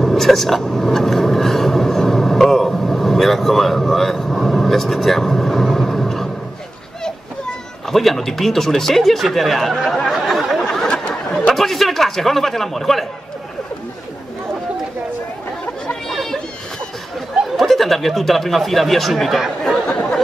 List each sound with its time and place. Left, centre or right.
0.0 s vehicle: centre
7.9 s speech: centre
9.8 s a sound: centre
10.9 s a sound: left
11.5 s speech: centre
16.1 s chatter: centre
17.6 s speech: centre